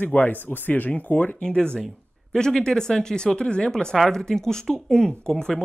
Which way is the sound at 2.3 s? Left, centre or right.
Centre.